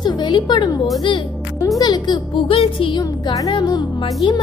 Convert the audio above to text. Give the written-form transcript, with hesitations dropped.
வெளிப்படும் போது உங்களுக்கு புகழ்ச்சியும் கனமும் மகிமை.